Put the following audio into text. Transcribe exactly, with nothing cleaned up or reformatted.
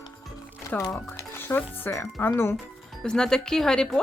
Так, що це? Ану, знатоки Гаррі.